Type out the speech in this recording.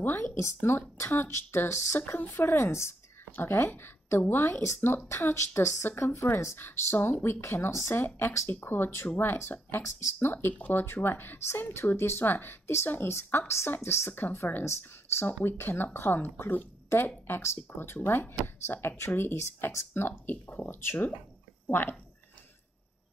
Y is not touch the circumference. Okay, the y is not touch the circumference, so we cannot say x equal to y. So x is not equal to y. Same to this one. This one is outside the circumference, so we cannot conclude that x equal to y. So actually is x not equal to y.